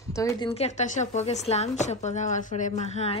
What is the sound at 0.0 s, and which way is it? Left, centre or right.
Speech, centre.